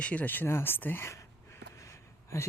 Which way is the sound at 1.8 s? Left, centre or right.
Left.